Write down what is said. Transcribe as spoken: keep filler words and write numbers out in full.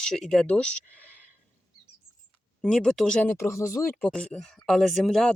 Що йде дощ. Нібито вже не прогнозують, але земля.